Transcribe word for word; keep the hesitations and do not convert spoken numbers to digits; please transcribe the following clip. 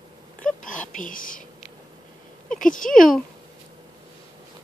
Good puppies. Look at you.